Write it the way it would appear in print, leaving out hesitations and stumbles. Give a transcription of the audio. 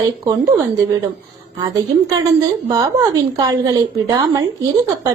கொண்டு வந்துவிடும். அதையும் கடந்து பாபாவின் கால்களை விடாமல் இறுக.